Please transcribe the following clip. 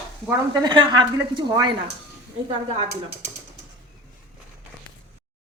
গরম তেলে হাত দিলে কিছু হয় না। এই তো আমি তো হাত দিলাম।